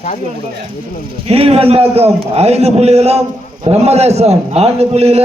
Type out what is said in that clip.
கீழ்வெண்பாக்கம் 5 புள்ளிகளும் பிரம்மதேசம் 4 புள்ளிகளும்.